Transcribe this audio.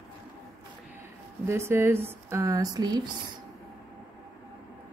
This is sleeves.